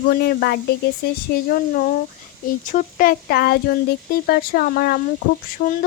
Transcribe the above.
বোনের বার্থডে গেছে, সেজন্য এই ছোট্ট একটা আয়োজন। দেখতেই পারছো আমার আম্মু খুব সুন্দর।